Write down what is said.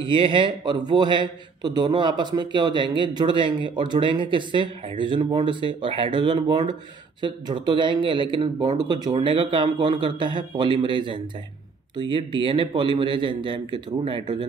ये है और वो है, तो दोनों आपस में क्या हो जाएंगे, जुड़ जाएंगे। और जुड़ेंगे किससे, हाइड्रोजन बॉन्ड से। और हाइड्रोजन बॉन्ड से जुड़ तो जाएंगे, लेकिन बॉन्ड को जोड़ने का काम कौन करता है, पॉलीमरेज एंजाइम। तो ये DNA polymerase enzyme के थ्रू नाइट्रोजन।